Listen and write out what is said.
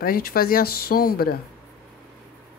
Pra gente fazer a sombra.